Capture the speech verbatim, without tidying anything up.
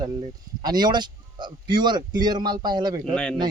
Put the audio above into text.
झालेले आहेत. आणि एवढा प्युअर क्लिअर माल पाहायला भेटत नाही, नाही.